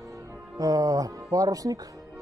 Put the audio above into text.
Парусник.